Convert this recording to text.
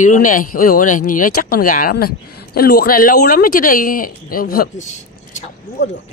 Này, ôi dồi này, nhìn nó chắc con gà lắm này. Cái luộc này lâu lắm ấy chứ đây. Chảo đũa được.